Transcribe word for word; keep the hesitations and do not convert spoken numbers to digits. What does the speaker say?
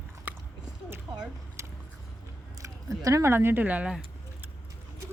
It's so hard. അത്രയും വിളഞ്ഞിട്ടില്ല അല്ലേ?